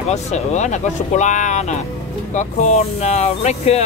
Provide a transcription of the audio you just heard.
Có sữa nè, có sô cô la nè, có corn flakes.